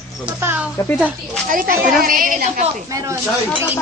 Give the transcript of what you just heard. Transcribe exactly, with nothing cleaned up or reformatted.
Papa, oh. Kape ta. Ali, Papa. Ito po, meron.